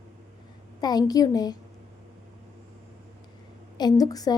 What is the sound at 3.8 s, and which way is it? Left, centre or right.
Speech, centre.